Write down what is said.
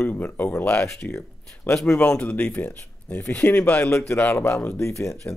Improvement over last year. Let's move on to the defense. If anybody looked at Alabama's defense and